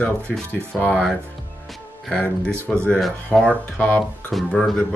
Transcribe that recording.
55, and this was a hardtop convertible.